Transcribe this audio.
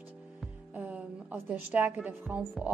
Aus der Stärke der Frauen vor Ort.